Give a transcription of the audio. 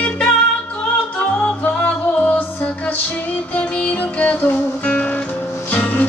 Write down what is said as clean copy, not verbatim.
た言葉を探してみるけど。